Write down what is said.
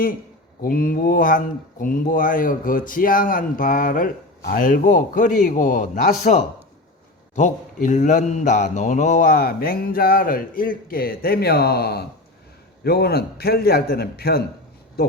공부하여 그 지향한 바를 알고 그리고 나서 독 읽는다. 논어와 맹자를 읽게 되면, 요거는 편리할 때는 편, 또.